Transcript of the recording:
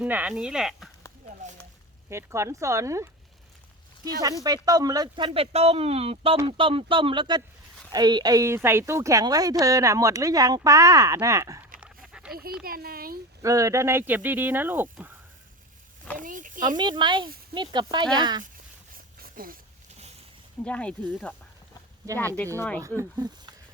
น่ะอันนี้แหละ เห็ดขอนสน ที่ฉันไปต้มแล้วฉันไปต้ม ต้มต้มต้มแล้วก็ ไอใส่ตู้แข็งไว้ให้เธอน่ะ หมดหรือยังป้าน่ะ ไอ้ให้ดานาย เออด้านในเจ็บดีๆนะลูก ดานาย เอามีดไหม มีดกับป้ายา อย่าให้ถือเถอะ อย่า ย่านเด็กน้อยเออ